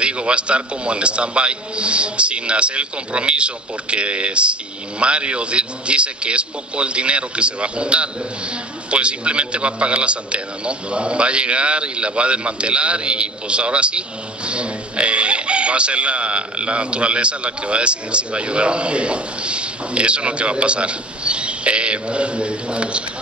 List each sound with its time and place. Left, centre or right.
0.0 s a man's voice: right